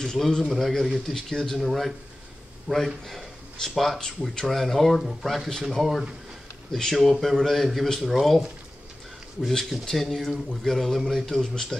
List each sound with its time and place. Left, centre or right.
0.4 s speech: centre
2.7 s a man's voice: right
3.1 s speech: centre
9.5 s speech: centre